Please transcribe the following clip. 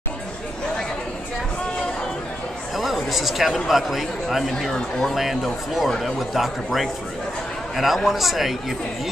Hello, this is Kevin Buckley. I'm in here in Orlando, Florida with Dr. Breakthrough. And I want to say, if you